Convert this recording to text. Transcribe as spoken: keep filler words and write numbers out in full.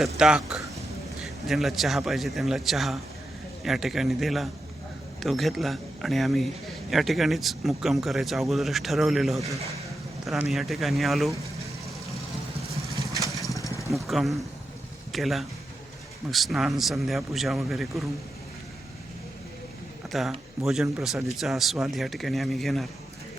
ताक, ज्यांना चहा पाहिजे त्यांना चहा या ठिकाणी दिला, तो घेतला आणि आम्ही या ठिकाणीच मुक्काम करायचं अगोदरच ठरवलेलं होतं. तर आम्ही या ठिकाणी आलो, मुक्काम केला, मग स्नान, संध्या, पूजा वगैरे करून आता भोजन प्रसादीचा आस्वाद या ठिकाणी आम्ही घेणार.